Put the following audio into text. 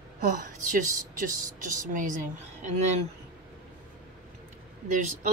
Oh, it's just amazing. And then there's